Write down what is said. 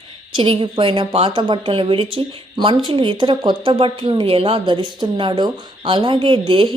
చిరిగిపోయిన పాత బట్టలు విడిచి మనుషులు ఇతర కొత్త బట్టలను ఎలా ధరిస్తున్నాడో అలాగే దేహి.